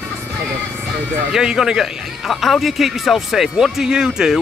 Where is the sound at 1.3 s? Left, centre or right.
Centre.